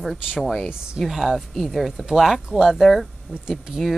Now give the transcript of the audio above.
Choice. You have either the black leather with the